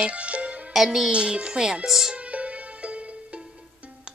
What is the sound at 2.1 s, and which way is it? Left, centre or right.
Music, right.